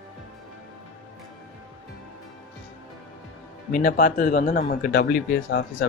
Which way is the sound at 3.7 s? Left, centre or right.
Left.